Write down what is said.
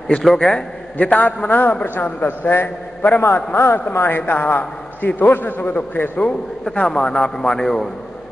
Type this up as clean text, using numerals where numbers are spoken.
श्लोक है, जितात्मना प्रशांतस्य परमात्मा समाहितः शीतोष्ण सुख दुखेषु तथा मानापमानयो।